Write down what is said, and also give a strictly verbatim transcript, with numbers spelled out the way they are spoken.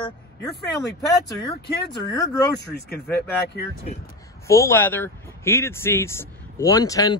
Your family pets or your kids or your groceries can fit back here too. Full leather, heated seats, one ten.